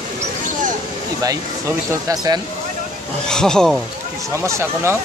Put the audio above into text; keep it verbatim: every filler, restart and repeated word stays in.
কি ভাই ছবি তুলতেছেন? কি সমস্যা কোনো?